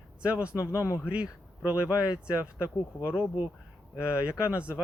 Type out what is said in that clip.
Це в основному гріх проливається в таку хворобу, яка називається.